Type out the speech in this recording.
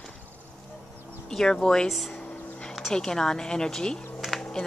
Your voice taking on energy in